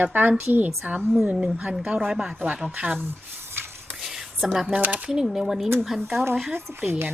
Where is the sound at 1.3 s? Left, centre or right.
Centre.